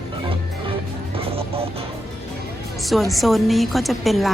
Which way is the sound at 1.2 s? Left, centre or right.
Centre.